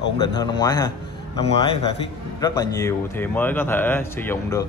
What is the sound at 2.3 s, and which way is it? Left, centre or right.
A man's voice, centre.